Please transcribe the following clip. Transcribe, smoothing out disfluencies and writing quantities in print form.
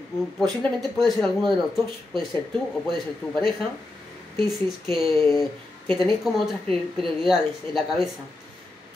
Posiblemente puede ser alguno de los dos, puede ser tú o puede ser tu pareja, Piscis, que tenéis como otras prioridades en la cabeza.